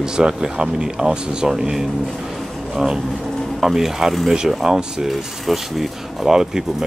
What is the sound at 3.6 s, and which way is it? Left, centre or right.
Speech, centre.